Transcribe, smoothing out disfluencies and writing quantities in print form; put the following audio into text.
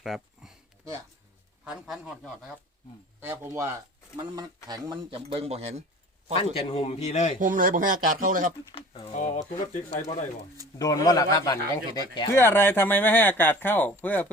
ครับ เนี่ย พันหอดยอดนะครับ แต่ผมว่ามันแข็งมันจะเบิ่งบ่เห็น พันเจนหุ่มพี่เลย หุ่มเลยบ่ให้อากาศเข้าเลยครับ อ๋อธุรกิจใส่บ่ได้บ่ โดนว่าล่ะครับบัดนี้ยังสิได้แกะ เพื่ออะไรทำไมไม่ให้อากาศเข้าเพื่อ